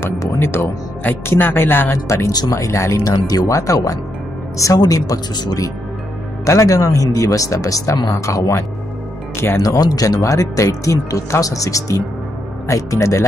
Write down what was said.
Pagbuo nito ay kinakailangan pa rin sumailalim ng Diwata 1 sa huling pagsusuri. Talagang ang hindi basta-basta, mga kahuan. Kaya noong January 13, 2016 ay pinadala